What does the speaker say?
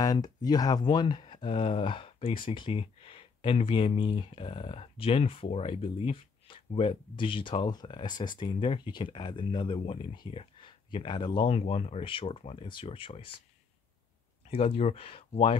And you have one basically NVMe Gen 4, I believe, with digital SSD in there. You can add another one in here. You can add a long one or a short one. It's your choice. You got your Wi-Fi.